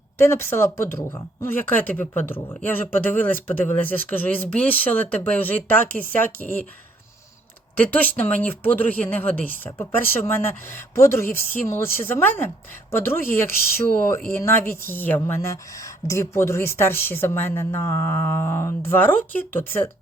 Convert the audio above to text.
Ти написала "подруга". Ну, яка я тобі подруга? Я вже подивилась, подивилась, я ж кажу, і збільшила тебе вже і так, і сяк, і ти точно мені в подруги не годишся. По-перше, в мене подруги всі молодші за мене. По-друге, якщо і навіть є в мене дві подруги старші за мене на 2 роки, то це.